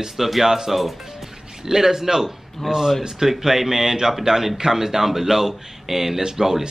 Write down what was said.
Stuff, y'all. So let us know. Let's click play, man. Drop it down in the comments down below, and let's roll it.